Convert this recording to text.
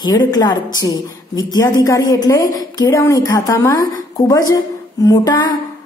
હેડ clerk છે. વિદ્યાધિકારી એટલે કેળવણી ખાતામાં ખૂબ જ મોટા.